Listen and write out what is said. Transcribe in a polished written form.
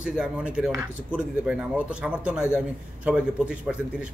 যে আমি অনেকের অনেক কিছু করে দিতে পারি না, আমার অত সামর্থ্য নাই যে আমি সবাইকে 25% 30।